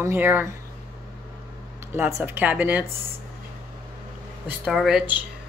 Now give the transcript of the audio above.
Here, lots of cabinets for storage.